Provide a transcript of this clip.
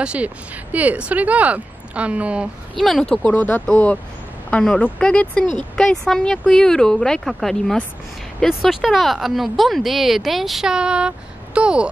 しい。で、それが今のところだと6ヶ月に1回300ユーロぐらいかかります。で、そしたらボンで電車と